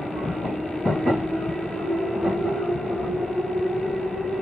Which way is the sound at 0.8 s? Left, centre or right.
Left.